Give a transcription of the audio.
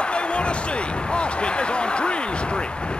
They want to see. Austin is on Dream Street.